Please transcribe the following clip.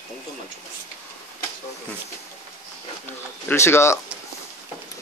동선만 좀. 일시가.